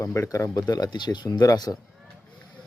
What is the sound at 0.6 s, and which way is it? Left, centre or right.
Speech, left.